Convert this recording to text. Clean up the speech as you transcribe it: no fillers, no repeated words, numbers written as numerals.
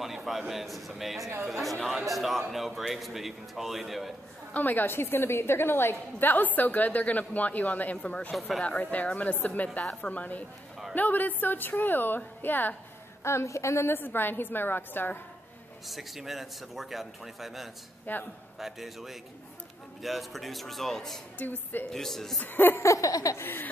25 minutes is amazing because it's non-stop, no breaks, but you can totally do it. Oh my gosh, he's gonna be, they're gonna like, that was so good, they're gonna want you on the infomercial for that right there. I'm gonna submit that for money. Right. No, but it's so true. Yeah. And then this is Brian, he's my rock star. 60 minutes of workout in 25 minutes. Yep. 5 days a week. It does produce results. Deuces. Deuces.